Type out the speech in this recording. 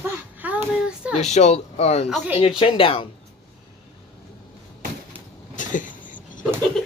How am I gonna start? Your shoulder arms. Okay. And your chin down.